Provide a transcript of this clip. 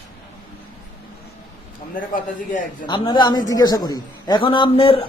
আপনারা কথা জিজ্ঞেস একজন। আপনারা আমি জিজ্ঞাসা করি এখন আপনার।